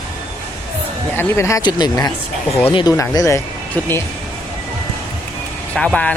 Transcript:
นี่อันนี้เป็น 5.1 นะฮะ โอ้โห นี่ดูหนังได้เลย ชุดนี้ soundbar.